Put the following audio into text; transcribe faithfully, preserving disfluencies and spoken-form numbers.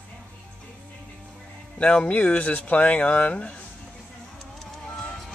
Now Muse is playing on.